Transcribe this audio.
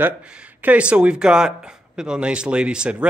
Okay, so we've got, the nice lady said